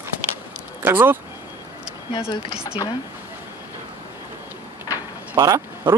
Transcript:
Как зовут? Меня зовут Кристина. Пора?